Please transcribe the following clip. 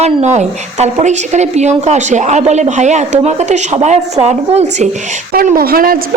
নয়। তারপরেই সেখানে প্রিয়ঙ্কা আসে আর বলে, ভাইয়া তোমাকে তো সবাই ফ্রড বলছে, কারণ মহারাজ।